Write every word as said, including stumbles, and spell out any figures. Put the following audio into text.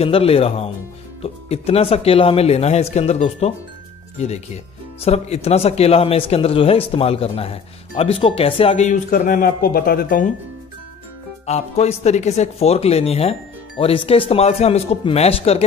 अंदर ले रहा हूं। तो इतना सा केला हमें लेना है इसके अंदर दोस्तों। ये देखिए, सिर्फ इतना सा केला हमें इसके अंदर जो है इस्तेमाल करना है। अब इसको कैसे आगे यूज करना है मैं आपको बता देता हूं। आपको इस तरीके से एक फोर्क लेनी है और इसके इस्तेमाल से हम इसको मैश करके।